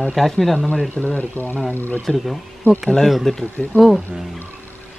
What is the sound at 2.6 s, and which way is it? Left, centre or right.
Speech, left.